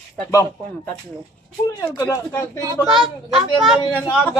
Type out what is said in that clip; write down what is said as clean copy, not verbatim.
Tatlo ko, tatlo. Kuno yan, kada, kati, iba, kati ang aga.